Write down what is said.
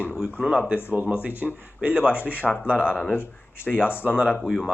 Uykunun abdesti bozması için belli başlı şartlar aranır. İşte yaslanarak uyumak.